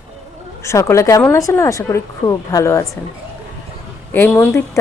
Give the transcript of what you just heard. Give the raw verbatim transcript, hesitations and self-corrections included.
সকলে কেমন আছেন? আশা করি খুব ভালো আছেন। এই মন্দিরটা।